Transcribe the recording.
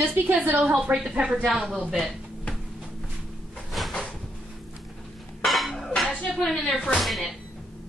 Just because it'll help break the pepper down a little bit. I should have put them in there for a minute.